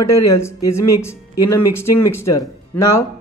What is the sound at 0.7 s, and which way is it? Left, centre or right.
Speech, centre.